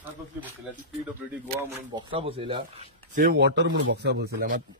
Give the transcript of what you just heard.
कसली बसयल्या ती PWD Goa म्हणून बॉक्सां बसयल्या, सेव वॉटर म्हणून बॉक्सां बसयल्या. मात.